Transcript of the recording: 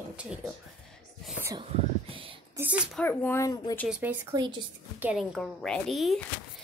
To you. So, this is part one, which is basically just getting ready.